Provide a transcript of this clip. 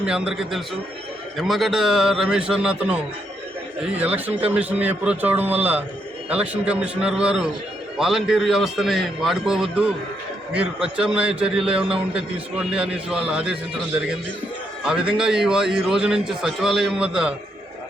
మీ అందరికీ తెలుసు, నిమ్మగడ్డ రమేష్ అన్న అతను ఈ election commission approach అవడం వల్ల ఎలక్షన్ కమిషనర్ వారు వాలంటీర్ వ్యవస్థని వాడుకోవద్దు, మీరు ప్రత్యామ్నాయ చర్యలు ఏమైనా ఉంటే తీసుకోండి అనేసి వాళ్ళు ఆదేశించడం జరిగింది. ఆ విధంగా ఈ రోజు నుంచి సచివాలయం వద్ద.